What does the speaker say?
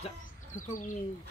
Dạ không.